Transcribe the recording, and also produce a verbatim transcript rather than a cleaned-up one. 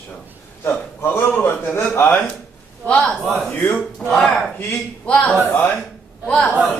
자, 과거형으로 갈 때는 I, Was. you, Were. he, Was. I, Was.